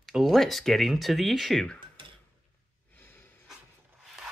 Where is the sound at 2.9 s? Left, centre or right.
Left.